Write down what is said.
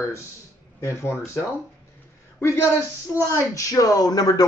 Antoine Roussel. We've got a slideshow number to